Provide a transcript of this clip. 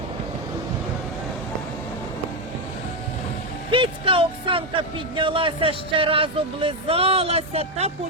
Кицька Оксанка піднялася, ще раз облизалася та.